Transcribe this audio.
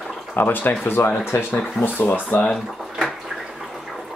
Aber ich denke, für so eine Technik muss sowas sein.